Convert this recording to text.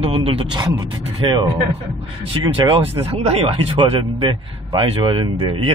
분들도 참 무뚝뚝해요. 지금 제가 봤을 때 상당히 많이 좋아졌는데 이게.